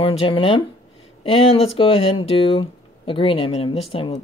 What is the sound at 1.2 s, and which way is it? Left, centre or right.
Speech, left.